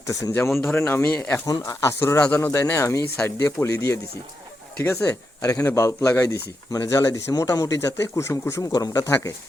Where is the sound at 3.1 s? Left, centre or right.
Left.